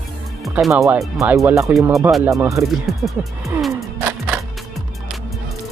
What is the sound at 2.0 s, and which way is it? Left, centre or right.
Speech, centre.